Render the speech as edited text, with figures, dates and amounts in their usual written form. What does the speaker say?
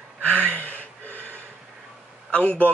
Ay. Ang